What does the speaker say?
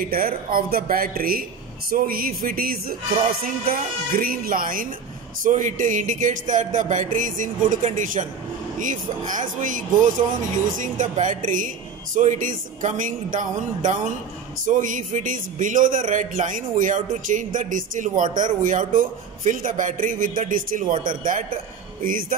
Of the battery. So if it is crossing the green line, so it indicates that the battery is in good condition. If as we goes on using the battery, so it is coming down, down. So if it is below the red line, we have to change the distilled water. We have to fill the battery with the distilled water. That is the